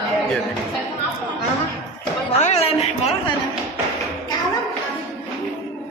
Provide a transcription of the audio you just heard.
Mở lên, mở lên. Cao lắm.